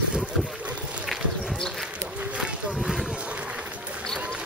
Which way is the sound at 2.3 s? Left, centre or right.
Right.